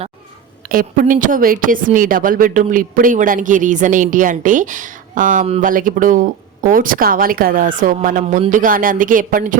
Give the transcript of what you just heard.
ఎప్పటి నుంచో వెయిట్ చేస్తున్న ఈ డబల్ బెడ్రూమ్లు ఇప్పుడే ఇవ్వడానికి రీజన్ ఏంటి అంటే వాళ్ళకి ఇప్పుడు ఓట్స్ కావాలి కదా. సో మనం ముందుగానే అందుకే ఎప్పటి నుంచో.